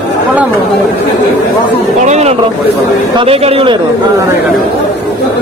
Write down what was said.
പടം എങ്ങനെയുണ്ടോ? കഥയൊക്കെ അടിപൊളിയായിരുന്നു.